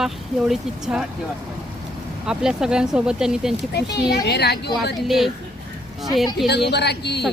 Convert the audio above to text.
एवढीच इच्छा. आपल्या सगळ्यांसोबत त्यांनी त्यांची खुशी वाटले, शेअर केली.